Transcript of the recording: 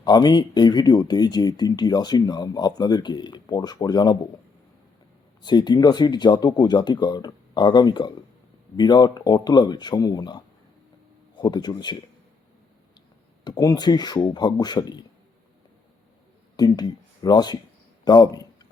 আমি এই ভিডিওতে যে তিনটি রাশির নাম আপনাদেরকে পরস্পর জানাবো, সেই তিন রাশির জাতক ও জাতিকার আগামীকাল বিরাট অর্থলাভের সম্ভাবনা হতে চলেছে। তো কোন সেই সৌভাগ্যশালী তিনটি রাশি তা আমি